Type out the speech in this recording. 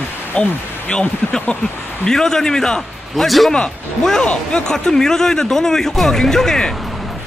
엄, 염, 염. 미러전입니다. 뭐지? 아니 잠깐만, 뭐야? 야, 같은 미러전인데 너는 왜 효과가 굉장해?